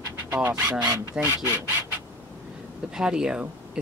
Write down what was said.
Awesome. Thank you. The patio.